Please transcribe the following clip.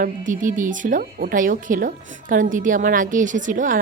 দিদি দিয়েছিল, ওটাই ও খেলো, কারণ দিদি আমার আগে এসেছিলো। আর